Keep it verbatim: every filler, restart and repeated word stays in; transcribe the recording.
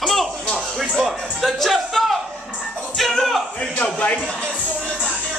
Come on. Come on, squeeze hard. The chest up. Get it up. There you go, baby.